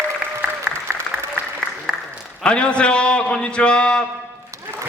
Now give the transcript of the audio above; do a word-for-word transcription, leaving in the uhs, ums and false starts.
안녕하세요。こんにちは。